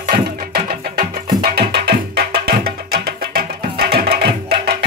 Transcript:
(no speech)